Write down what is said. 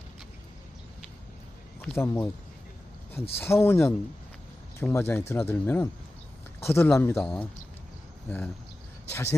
그러다 뭐 한 4, 5년 경마장에 드나들면은 거들납니다. 예.